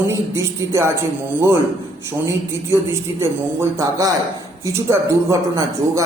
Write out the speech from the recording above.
শনির দৃষ্টিতে আছে মঙ্গল, শনির তৃতীয় দৃষ্টিতে মঙ্গল থাকায় কিছুটা দুর্ঘটনা যোগ।